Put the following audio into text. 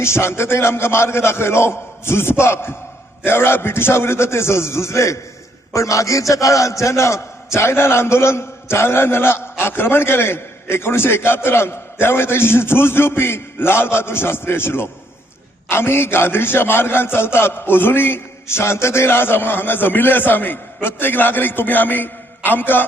शांततेन आमकां मार्ग दाखयलो झुजपाक. त्या वेळार ब्रिटिशा विरुद्ध ते झुजले. पण मागीरच्या काळात जेन्ना चायनान आंदोलन, चायनान जेन्ना आक्रमण केलें 1971, त्यावेळी तेजी झूज दिवपी लाल बहादूर शास्त्री आशिल्लो. आमी गांधीच्या मार्गान चलतात अजुनूय शांततेन. आज हांगा जमिल्ले आसा आमी प्रत्येक नागरीक, तुमी आमी आमकां.